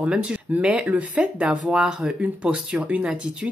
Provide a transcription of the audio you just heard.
Mais le fait d'avoir une posture, une attitude.